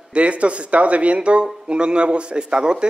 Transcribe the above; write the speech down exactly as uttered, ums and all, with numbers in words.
De estos estados de viento, unos nuevos estadotes.